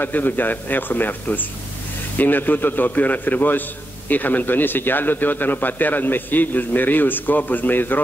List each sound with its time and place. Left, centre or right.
0.0 s speech: left